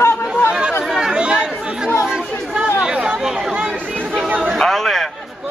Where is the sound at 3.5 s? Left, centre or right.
Right.